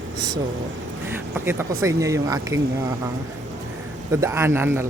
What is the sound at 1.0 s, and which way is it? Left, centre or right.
Speech, centre.